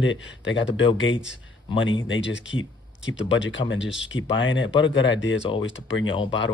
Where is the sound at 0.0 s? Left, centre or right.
Left.